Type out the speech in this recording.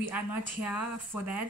We are not here for that.